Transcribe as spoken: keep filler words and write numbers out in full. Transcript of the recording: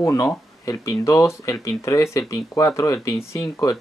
uno, el pin dos, el pin tres, el pin cuatro, el pin cinco, el